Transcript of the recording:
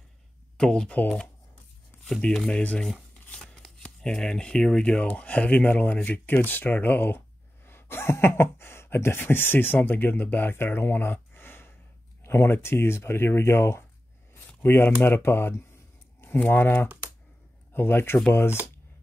Gold pull would be amazing. And here we go. Heavy Metal Energy. Good start. Uh-oh. I definitely see something good in the back there. I don't want to tease, but here we go. We got a Metapod, Lana, Electabuzz.